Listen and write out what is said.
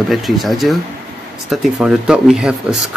Battery charger. Starting from the top, we have a